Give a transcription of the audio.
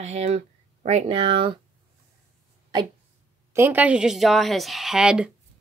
Him right now. I think I should just draw his head.